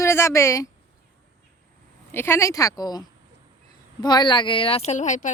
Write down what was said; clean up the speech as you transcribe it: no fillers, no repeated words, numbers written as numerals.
দূরে যাবে, এখানেই থাকো, ভয় লাগে। Russell viper.